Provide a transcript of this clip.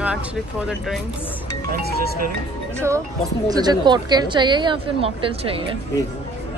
Actually for the drinks. So तुझे cocktail चाहिए या फिर मॉकटेल चाहिए?